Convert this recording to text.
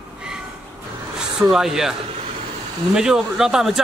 叔叔阿姨，你们就让大美嫁。